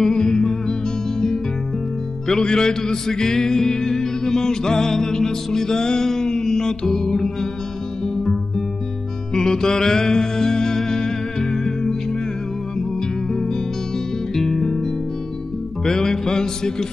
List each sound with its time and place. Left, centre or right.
0.0 s music: centre
2.2 s music: centre
13.3 s music: centre